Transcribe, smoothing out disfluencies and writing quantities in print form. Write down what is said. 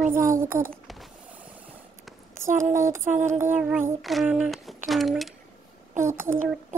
हो जाएगी तेरी। चल लेट जा जल्दी, अब वही पुराना ड्रामा, बैठी लूट पे।